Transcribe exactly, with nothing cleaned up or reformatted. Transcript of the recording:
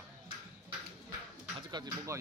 아직까지 뭔가.